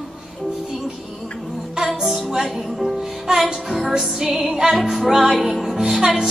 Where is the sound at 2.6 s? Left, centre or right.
Centre.